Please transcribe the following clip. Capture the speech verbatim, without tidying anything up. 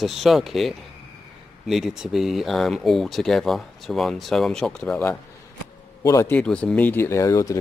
The circuit needed to be um, all together to run, so I'm shocked about that. What I did was immediately I ordered